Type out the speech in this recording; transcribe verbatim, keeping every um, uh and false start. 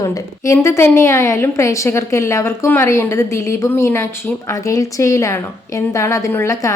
എന്ത് തന്നെയായാലും പ്രേക്ഷകർക്ക് എല്ലാവർക്കും അറിയേണ്ടത് ദിലീപും മീനാക്ഷിയും അകൽച്ചയിലാണോ, എന്താണ് അതിനുള്ള കാരണം?